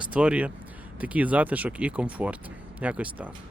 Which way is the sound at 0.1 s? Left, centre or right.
Centre.